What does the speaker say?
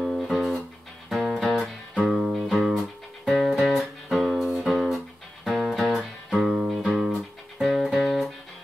(no speech)